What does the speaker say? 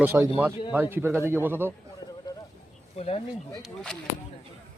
Size মাছ। ভাই, ছিপের কাছে গিয়ে বসো তো।